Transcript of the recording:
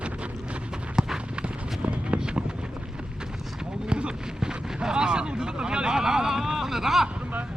아, 진짜 너무 늦었다. 미안해. 나가.